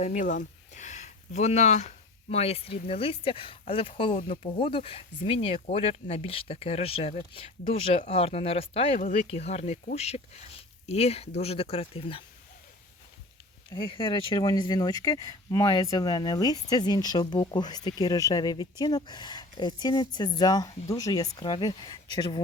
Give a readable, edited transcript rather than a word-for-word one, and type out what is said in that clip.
Мілан. Вона має срібне листя, але в холодну погоду змінює колір на більш таке рожеве. Дуже гарно наростає, великий гарний кущик і дуже декоративна. Гейхера червоні дзвіночки має зелене листя, з іншого боку ось такий рожевий відтінок. Ціниться за дуже яскраві червоні.